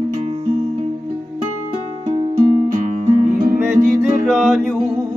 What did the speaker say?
In Mediterraneu.